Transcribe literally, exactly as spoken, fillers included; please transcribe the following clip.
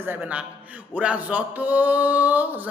যাবে না। ওরা যত।